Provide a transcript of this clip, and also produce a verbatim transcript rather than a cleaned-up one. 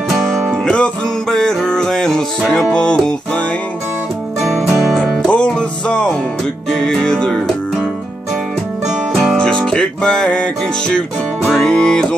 Nothing better than the simple things that pull us all together. Just kick back and shoot the breeze.